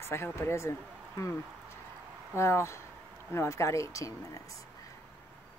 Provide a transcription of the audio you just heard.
I hope it isn't. Well, no, I've got 18 minutes.